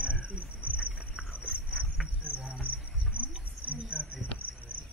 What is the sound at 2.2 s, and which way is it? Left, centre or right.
Cricket, right.